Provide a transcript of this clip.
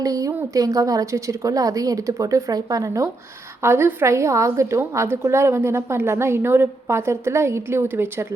தேங்காயும் அரைச்சி வச்சுருக்கோம்ல, அதையும் எடுத்து போட்டு ஃப்ரை பண்ணணும். அது ஃப்ரை ஆகட்டும். அதுக்குள்ளார வந்து என்ன பண்ணலான்னா இன்னொரு பாத்திரத்தில் இட்லி ஊற்றி வச்சிடலாம்.